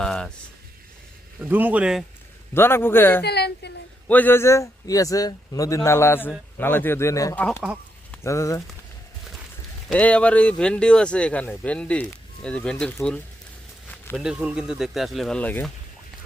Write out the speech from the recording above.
মাছ। ধুমু কোনে? দোয়ানাক বুকে। ওই যে ই আছে, নদীর নালা আছে, নালা থেকে ধুয়ে নে। আহক আহক। যা যা যা। এই আবার এই ভেন্ডিও আছে এখানে, ভেন্ডি। এই যে ভেন্ডির ফুল, ভেন্ডির ফুল কিন্তু দেখতে আসলে ভালো লাগে।